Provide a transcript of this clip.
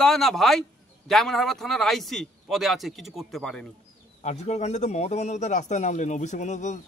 না ভাই, ডায়মন্ড হারবার থানার আইসি পদে আছে, কিছু করতে পারেনি। আরজিকর কাণ্ডে তো মমতা বন্দ্যোপাধ্যায় রাস্তায় নামলেন, অভিষেক বন্দ্যোপাধ্যায়।